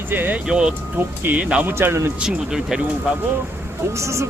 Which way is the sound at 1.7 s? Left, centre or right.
Right.